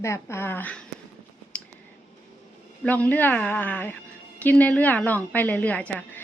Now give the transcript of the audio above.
แบบ ล่องเรือ กินในเรือล่องไปเรื่อยๆจ้ะ